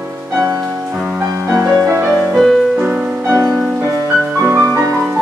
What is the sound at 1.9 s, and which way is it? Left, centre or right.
Music, right.